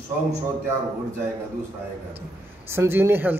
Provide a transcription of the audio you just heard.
100 में 100 तैयार हो जाएगा, दूसरा आएगा। संजीवनी हेल्थ।